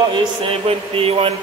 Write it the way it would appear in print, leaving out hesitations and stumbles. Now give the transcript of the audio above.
Is 71.